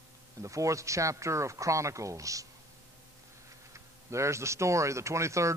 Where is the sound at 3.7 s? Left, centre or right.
Right.